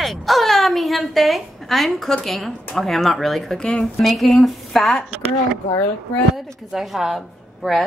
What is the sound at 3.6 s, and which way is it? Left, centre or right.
Speech, centre.